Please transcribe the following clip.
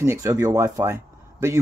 Connects over your Wi-Fi, but you